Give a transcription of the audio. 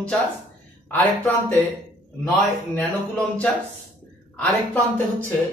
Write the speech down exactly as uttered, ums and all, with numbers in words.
Charge, আরেক প্রান্তে নয় ন্যানোকুলম চার্জ, আরেক প্রান্তে হচ্ছে।